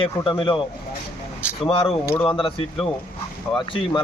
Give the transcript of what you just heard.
కూటమిలో సుమారు 300 సీట్లు వచ్చి.